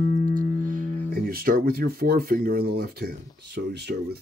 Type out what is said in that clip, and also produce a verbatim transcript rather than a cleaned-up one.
And you start with your forefinger in the left hand. So you start with